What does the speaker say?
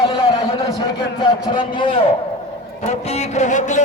आलेला राजेंद्र शेळकेंचा चिरंजीव प्रतीक रोहकले.